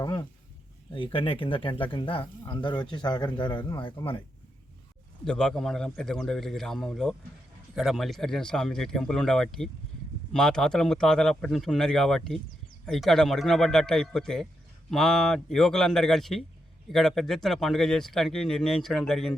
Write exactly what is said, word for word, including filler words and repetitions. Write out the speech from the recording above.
ఇక్కడనే కింద టెంట్ల కింద అందరూ వచ్చి సహకరించాలని మా యొక్క మనవి. దుబ్బాక మండలం పెద్దగుండవెల్లి గ్రామంలో ఇక్కడ మల్లికార్జున స్వామి టెంపుల్ ఉండబట్టి, మా తాతల ముత్తాతల అప్పటి నుంచి ఉన్నది కాబట్టి ఇక్కడ మరుగున పడ్డట్టు అయిపోతే మా యువకులందరూ కలిసి ఇక్కడ పెద్ద ఎత్తున పండుగ చేసడానికి నిర్ణయించడం జరిగింది.